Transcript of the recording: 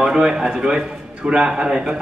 ด้วยอาจจะด้วยธุระอะไรก็